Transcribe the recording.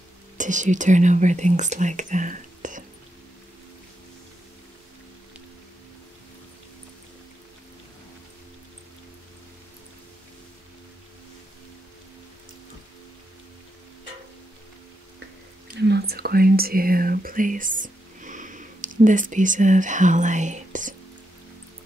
Tissue turnover, things like that. I'm also going to place this piece of howlite.